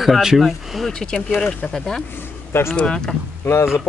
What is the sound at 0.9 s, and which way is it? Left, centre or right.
Speech, centre.